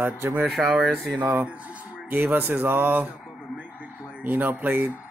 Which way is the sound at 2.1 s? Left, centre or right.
Right.